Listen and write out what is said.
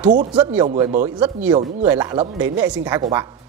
Thu hút rất nhiều người mới, rất nhiều những người lạ lẫm đến với hệ sinh thái của bạn.